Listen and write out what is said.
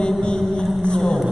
Baby Show.